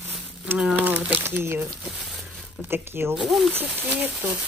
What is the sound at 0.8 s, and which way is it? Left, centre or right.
Speech, right.